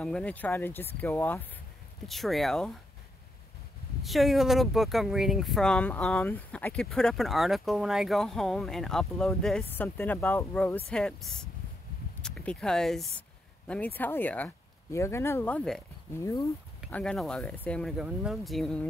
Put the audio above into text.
I'm going to try to just go off the trail, show you a little book I'm reading from. I could put up an article when I go home and upload this, something about Rosehips, because let me tell you, you're gonna love it. You are gonna love it. See, I'm gonna go in a little dune.